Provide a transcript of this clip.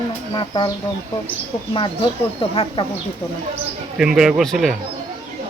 মাতাল দম্প, খুব মারধর করতো, ভাত কাপড় দিত না। প্রেম করে করছিলেন?